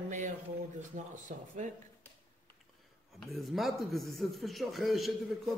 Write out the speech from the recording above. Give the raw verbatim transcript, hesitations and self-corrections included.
Me'achod is not a suffix. Amir is matter because he said for sure. Cheresh.